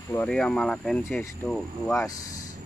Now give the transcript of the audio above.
Gloria malaccensis tuh luas.